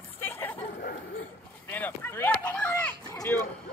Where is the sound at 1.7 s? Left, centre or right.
Left.